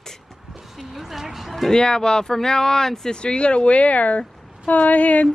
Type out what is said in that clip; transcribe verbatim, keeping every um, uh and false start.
Shoes, actually. Yeah, well, from now on, sister, you gotta wear high-end.